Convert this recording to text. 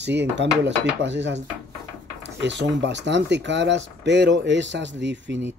Sí, en cambio las pipas esas son bastante caras, pero esas definitivamente.